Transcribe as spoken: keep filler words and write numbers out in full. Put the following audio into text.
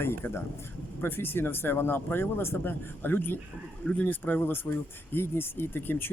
Да. Професійно все вона проявила себе, а люди, людяність проявила свою гідність і таким чином.